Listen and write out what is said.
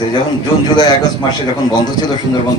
যখন June, July, August মাসে যখন বন্ধ ছিল সুন্দরবন।